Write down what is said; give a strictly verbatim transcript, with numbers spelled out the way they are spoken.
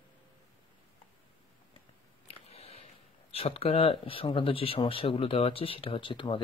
শতকরা সংক্রান্ত যে সমস্যাগুলো দেওয়া আছে সেটা হচ্ছে তোমাদের।